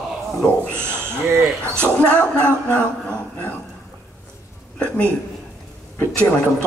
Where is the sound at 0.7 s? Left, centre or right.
Right.